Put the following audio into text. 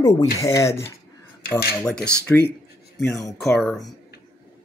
We had like a street, car.